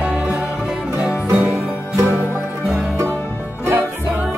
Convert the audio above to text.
Down in that sweet Georgia ground. Have some.